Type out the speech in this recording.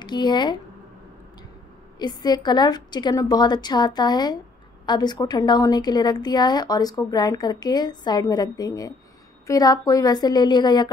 की है, इससे कलर चिकन में बहुत अच्छा आता है। अब इसको ठंडा होने के लिए रख दिया है और इसको ग्राइंड करके साइड में रख देंगे। फिर आप कोई वैसे ले लीजिएगा या।